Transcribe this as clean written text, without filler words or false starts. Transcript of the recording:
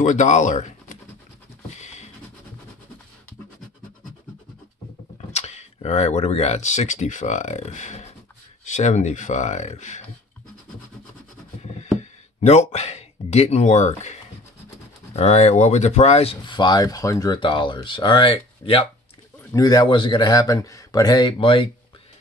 A dollar. All right, what do we got? 65, 75. Nope, didn't work. All right, what was the prize? $500. All right, yep. Knew that wasn't going to happen. But hey, Mike,